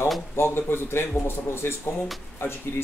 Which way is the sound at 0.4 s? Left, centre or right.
Left.